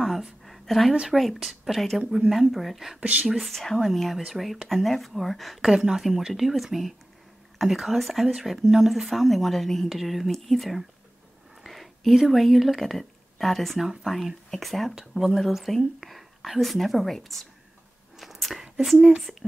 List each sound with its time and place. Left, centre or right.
0.0 s a sound: centre
1.1 s speech: centre
2.0 s speech: centre
3.0 s speech: right
3.3 s speech: centre
5.7 s speech: centre
18.1 s a sound: centre